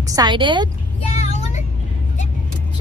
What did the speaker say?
Excited? Yeah, I want to.